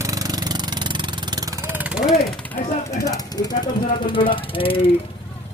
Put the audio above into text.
Okay, ay sa, ikatong sa natong dula. Eh,